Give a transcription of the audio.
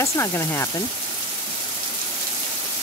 That's not going to happen.